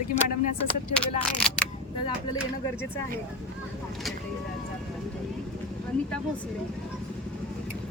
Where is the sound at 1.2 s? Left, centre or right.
Centre.